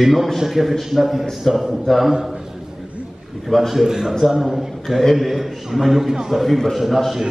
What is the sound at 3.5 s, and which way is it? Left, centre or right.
A man's voice, centre.